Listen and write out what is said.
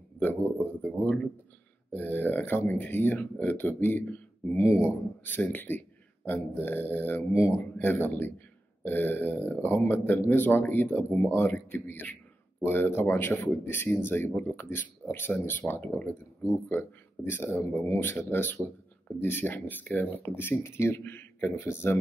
The world coming here to be more saintly and more heavenly. هم اتلمذوا على ايد أبو مقار الكبير، وطبعا شافوا قديسين زي برضه القديس ارسانيوس معلم أولاد الملوك، قديس أنبا موسى الأسود، قديس يحنس كامل، قديسين كتير كانوا في الزمن.